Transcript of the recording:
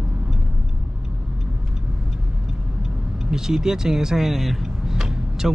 Cái chi tiết trên cái xe này trông.